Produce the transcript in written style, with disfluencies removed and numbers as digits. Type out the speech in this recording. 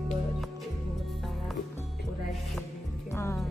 पूरा बहुत सारा पूरा ऐसे।